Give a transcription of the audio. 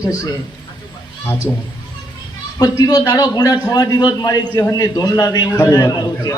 થશે. સાચું. પણ તીરો દાડો ગુંડા થવા દીધો જ મારી ચેહરને ધોન લાગે એવું ખરી વાત. મારું.